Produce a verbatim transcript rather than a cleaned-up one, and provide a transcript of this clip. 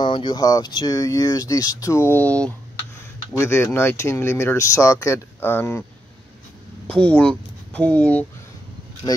You have to use this tool with a nineteen millimeter socket and pull, pull.